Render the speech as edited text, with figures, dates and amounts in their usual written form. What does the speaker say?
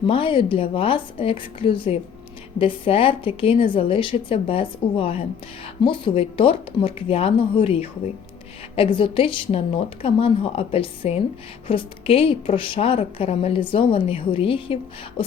Маю для вас ексклюзив. Десерт, який не залишиться без уваги. Мусовий торт морквяно-горіховий. Екзотична нотка манго-апельсин, хрусткий прошарок карамелізованих горіхів.